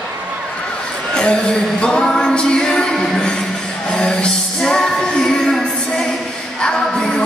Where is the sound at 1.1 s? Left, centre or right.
Centre.